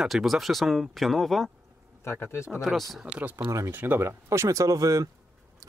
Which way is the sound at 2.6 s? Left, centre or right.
Centre.